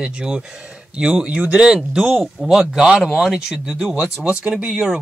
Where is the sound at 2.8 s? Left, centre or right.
Centre.